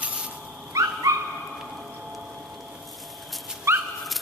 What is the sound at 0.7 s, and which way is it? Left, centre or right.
Dog, right.